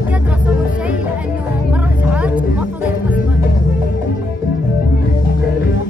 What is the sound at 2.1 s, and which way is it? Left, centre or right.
Music, centre.